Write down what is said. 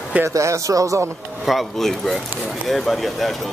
He had the Astros on him? Probably, bro. Everybody got the Astros.